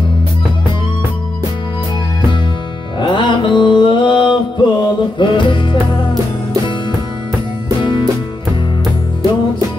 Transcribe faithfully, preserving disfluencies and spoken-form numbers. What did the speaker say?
I'm in love for the first time. Don't you